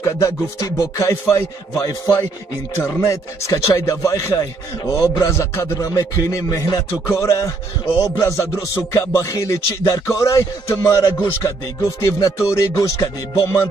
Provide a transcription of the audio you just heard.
Када гуфтӣ бо кайфай, вайфай, интернет, скачай давай хай. Образа қадр намекунӣ меҳнату кора. Образа друсука бахили чӣ дар корай. Ту мара гӯш кардӣ, гуфтӣ в натуре гӯш кардӣ бо ман.